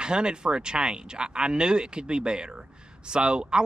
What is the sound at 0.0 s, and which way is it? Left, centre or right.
Speech, right.